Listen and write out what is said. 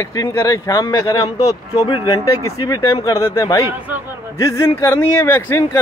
Vaccine करें, शाम में करें, हम तो 24 घंटे किसी भी टाइम कर देते हैं भाई। जिस दिन करनी है वैक्सीन।